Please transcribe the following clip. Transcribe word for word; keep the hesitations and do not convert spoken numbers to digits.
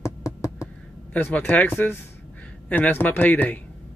That's my taxes, and that's my payday.